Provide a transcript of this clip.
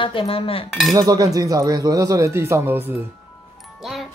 给妈妈。你那时候更精彩，我跟你说，那时候连地上都是。